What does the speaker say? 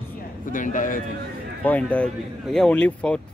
For the entire thing. For entire thing. Yeah, only for.